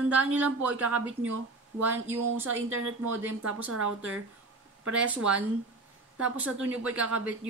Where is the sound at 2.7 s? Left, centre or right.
Right.